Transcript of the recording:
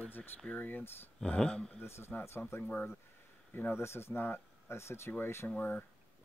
Experience. This is not something where, you know, this is not a situation where